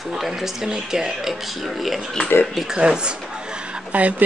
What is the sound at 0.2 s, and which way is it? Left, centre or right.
Speech, centre.